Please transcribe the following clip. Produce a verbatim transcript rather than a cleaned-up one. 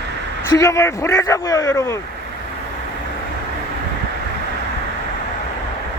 추경을 보내자고요, 여러분.